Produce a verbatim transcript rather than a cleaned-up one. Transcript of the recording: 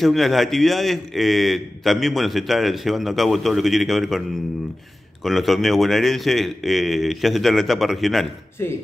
Esa es una de las actividades. Eh, también, bueno, se está llevando a cabo todo lo que tiene que ver con, con los torneos bonaerenses. Eh, ya se está en la etapa regional. Sí.